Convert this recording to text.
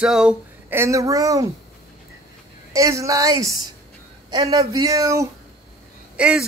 So, and the room is nice, and the view is